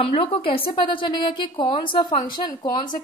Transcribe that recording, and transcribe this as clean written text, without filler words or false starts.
हम लोग को कैसे पता चलेगा कि कौन सा फंक्शन कौन से